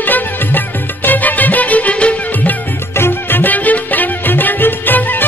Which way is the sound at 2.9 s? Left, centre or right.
Left.